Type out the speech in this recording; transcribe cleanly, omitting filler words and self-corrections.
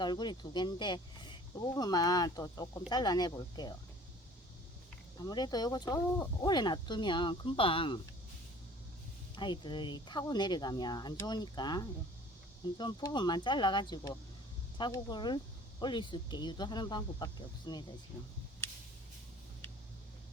얼굴이 두 개인데 이 부분만 또 조금 잘라내 볼게요. 아무래도 이거 좀 오래 놔두면 금방 아이들이 타고 내려가면 안 좋으니까 안 좋은 부분만 잘라 가지고 자국을 올릴 수 있게 유도하는 방법밖에 없습니다, 지금.